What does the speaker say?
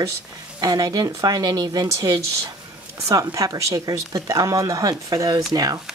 And I didn't find any vintage salt and pepper shakers, but I'm on the hunt for those now.